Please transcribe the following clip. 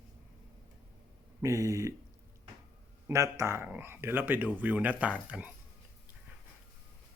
มี หน้าต่าง เดี๋ยวเราไปดูวิวหน้าต่างกัน